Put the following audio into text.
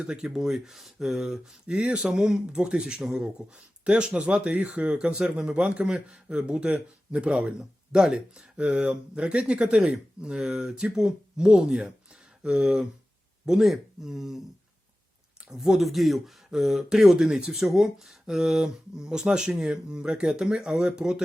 Такі були, і самому 2000 року. Теж назвати їх консервними банками буде неправильно. Далі, ракетні катери типу «Молнія». Вони вводу в дію три одиниці всього, оснащені ракетами, але проти.